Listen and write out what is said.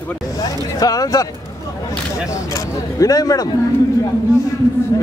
Sir, Anand sir, Vinay madam.